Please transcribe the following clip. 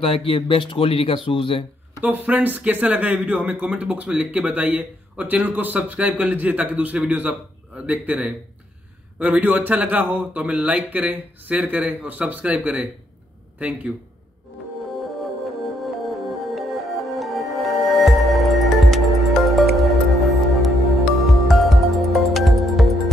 है कि ये बेस्ट क्वालिटी का शूज़ है। तो फ्रेंड्स, कैसा लगा ये वीडियो हमें कमेंट बॉक्स में लिख के बताइए और चैनल को सब्सक्राइब कर लीजिए ताकि दूसरे वीडियोस आप देखते रहे। अगर वीडियो अच्छा लगा हो तो हमें लाइक करें, शेयर करें और सब्सक्राइब करें। Thank you.